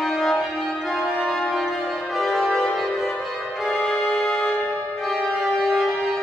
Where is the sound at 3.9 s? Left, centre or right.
Centre.